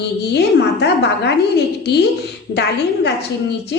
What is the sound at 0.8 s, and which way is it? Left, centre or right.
A woman's voice, left.